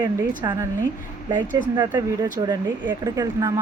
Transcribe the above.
ఛానల్ని లైక్ చేసిన తర్వాత వీడియో చూడండి. ఎక్కడికి వెళ్తున్నామా?